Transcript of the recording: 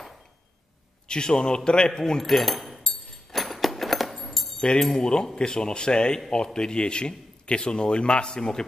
Ci sono tre punte per il muro, che sono 6, 8 e 10, che sono il massimo che